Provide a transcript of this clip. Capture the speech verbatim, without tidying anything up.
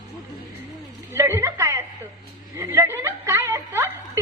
लढणं काय असतं, लढणं काय असतं?